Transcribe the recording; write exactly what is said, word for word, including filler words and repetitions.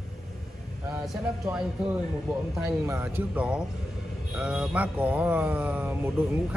À, setup cho anh Thơi một bộ âm thanh mà trước đó à, bác có một đội ngũ.